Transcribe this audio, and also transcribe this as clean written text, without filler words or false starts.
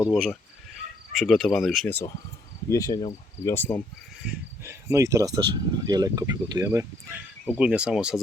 Podłoże przygotowane już nieco jesienią, wiosną. No i teraz też je lekko przygotujemy. Ogólnie samo sadzenie.